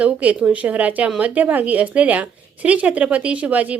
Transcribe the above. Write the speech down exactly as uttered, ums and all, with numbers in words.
चौक येथून शहराच्या मध्यभागी असलेल्या श्री छत्रपती शिवाजी.